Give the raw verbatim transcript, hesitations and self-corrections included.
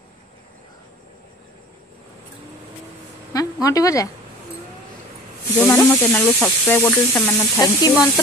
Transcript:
ହଁ, ଘଣ୍ଟି ବଜା। ଯେଉଁମାନେ ମୋ ଚ୍ୟାନେଲକୁ ସବସ୍କ୍ରାଇବ୍ କରୁଛନ୍ତି, ସେମାନଙ୍କୁ thank. ମନ୍ତ୍ର।